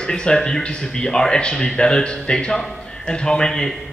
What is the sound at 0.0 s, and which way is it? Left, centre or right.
A man's voice, centre.